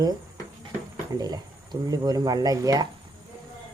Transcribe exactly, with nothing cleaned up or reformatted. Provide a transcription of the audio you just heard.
കണ്ടില്ലേ, തുള്ളി പോലും വെള്ളമില്ല.